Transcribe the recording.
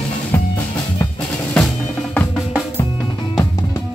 (no speech)